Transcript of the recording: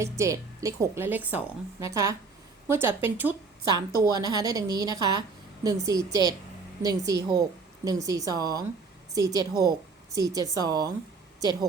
เลข 7 เลข 6 และเลข 2 นะคะ เมื่อจัดเป็นชุด 3 ตัวนะคะ ได้ดังนี้นะคะ 147 146 142 476 472 76